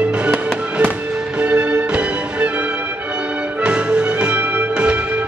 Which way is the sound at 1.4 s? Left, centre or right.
Right.